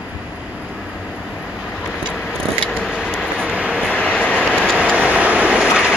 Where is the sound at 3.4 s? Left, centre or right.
Centre.